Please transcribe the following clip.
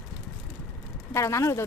দাঁড়াও, নানুর দাও।